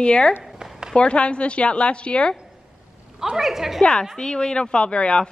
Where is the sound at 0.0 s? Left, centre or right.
Left.